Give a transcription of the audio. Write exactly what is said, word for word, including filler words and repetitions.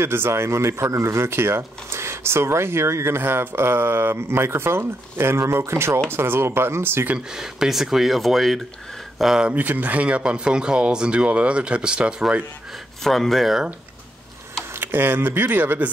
Design when they partnered with Nokia. So right here you're gonna have a microphone and remote control. So it has a little button so you can basically avoid, um, you can hang up on phone calls and do all that other type of stuff right from there. And the beauty of it is